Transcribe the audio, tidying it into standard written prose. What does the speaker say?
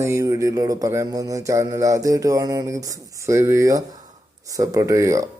ഈ വീഡിയോയിലൂടെ പറയാൻ പോകുന്ന. ചാനൽ ആദ്യമായിട്ട് കാണുകയാണെങ്കിൽ സബ്സ്ക്രൈബ് ചെയ്യുക, സപ്പോർട്ട് ചെയ്യുക.